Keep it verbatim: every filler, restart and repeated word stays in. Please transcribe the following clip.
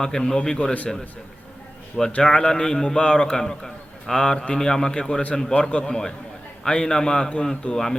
আমাকে নবী করেছেন। ওয়া জাআলানি মুবারাকান, আর তিনি আমাকে করেছেন বরকতময়। আইনামা কুনতু, আমি।